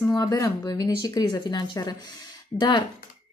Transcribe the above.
Nu aberăm, vine și criză financiară. Dar